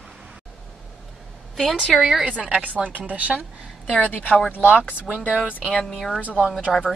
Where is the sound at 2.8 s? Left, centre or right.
Right.